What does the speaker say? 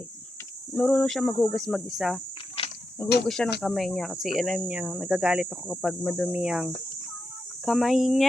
Marunong siya maghugas mag-isa. Maghugas siya ng kamay niya kasi alam niya, nagagalit ako kapag madumi ang kamay niya.